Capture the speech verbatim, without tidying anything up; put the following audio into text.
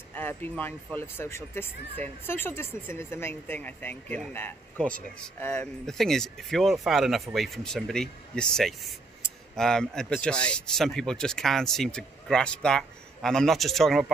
uh, be mindful of social distancing. Social distancing is the main thing, I think, isn't it? Yeah, of course it is. Um, The thing is, if you're far enough away from somebody, you're safe. Um, and, but just right. some people just can't seem to grasp that. And I'm not just talking about